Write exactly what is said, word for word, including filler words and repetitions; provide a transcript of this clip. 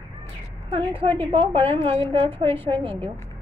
সানি থৈ দিবও পাৰে, মই কিন্তু থৈ চৈ নিদিওঁ।